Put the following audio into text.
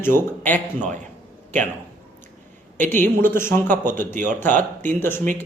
যোগ 1 নয় কেন? এটি মূলত সংখ্যা পদ্ধতি, অর্থাৎ 3.